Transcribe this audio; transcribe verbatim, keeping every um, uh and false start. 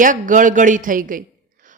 ગળગળી થઈ ગઈ.